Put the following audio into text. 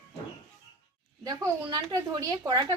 দেখো উনানটা ধরিয়ে কড়াটা।